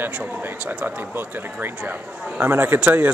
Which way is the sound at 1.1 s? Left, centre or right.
Right.